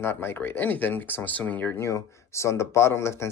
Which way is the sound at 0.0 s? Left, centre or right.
Left.